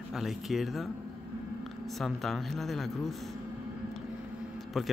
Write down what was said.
A la izquierda, Santa Ángela de la Cruz. Porque